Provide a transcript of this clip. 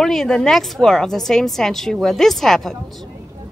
Only in the next war of the same century where this happened.